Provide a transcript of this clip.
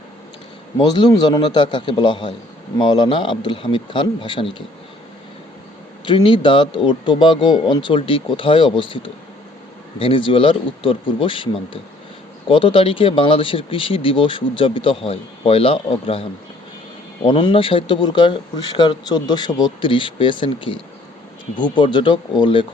মজলুম জননেতা কাকে বলা হয়? মাওলানা আব্দুল হামিদ খান ভাসানীকে। ত্রিনিদাদ ও টোবাগো অঞ্চলটি কোথায় অবস্থিত? ভেনেজুয়েলার উত্তর পূর্ব সীমান্তে। কত তারিখে বাংলাদেশের কৃষি দিবস উদযাপিত হয়? ১ অগ্রহায়ণ। অনন্যা সাহিত্য পুরস্কার 1432 পেয়েছেন কে? ভূপর্যটক ও লেখক।